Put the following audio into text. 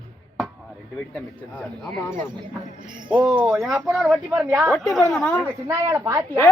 ரெண்டு வெடி தான் மிச்சம் இருந்துச்சு. ஆமா ஆமா. ஓ, எங்க அப்பனோட ஒட்டி பிறந்தியா? ஒட்டி பிறந்தமா. எங்க சின்னாயால பாத்தியா?